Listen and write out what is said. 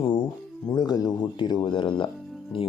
ನೀವು ಮುಳುಗಲು ಹುಟ್ಟಿರುವವರಲ್ಲ. ನೀವು.